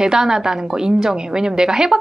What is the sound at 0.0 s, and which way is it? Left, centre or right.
A woman's voice, right.